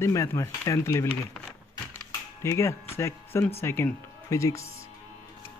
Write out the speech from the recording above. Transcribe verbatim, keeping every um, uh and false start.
Math में tenth level के, ठीक है। Section second physics.